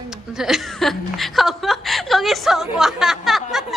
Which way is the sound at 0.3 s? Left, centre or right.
Centre.